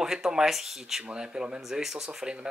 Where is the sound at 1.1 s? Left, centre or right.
Centre.